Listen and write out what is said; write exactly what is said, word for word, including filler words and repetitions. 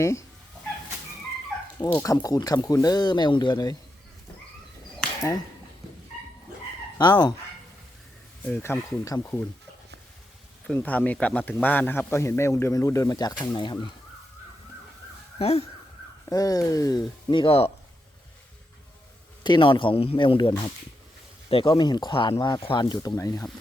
โอ้คำคูณคำคูณเด้อแม่องเดือนเลย ฮะ เอ้า เออคำคูณคำคูณ เพิ่งพาเมย์กลับมาถึงบ้านนะครับ ก็เห็นแม่องเดือนไม่รู้เดินมาจากทางไหนครับนี่ ฮะ เออ นี่ก็ ที่นอนของแม่องเดือนครับ แต่ก็ไม่เห็นควานว่าควานอยู่ตรงไหนนะครับ